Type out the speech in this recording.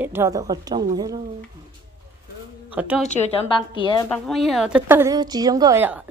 Đó tôi có trông thế luôn. Có trông chiều cho băng kia băng không từ từ chỉ giống gọi ạ.